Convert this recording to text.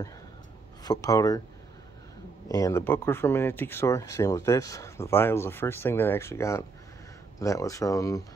Foot powder and the book were from an antique store. Same with this. The vial is the first thing that I actually got. That was from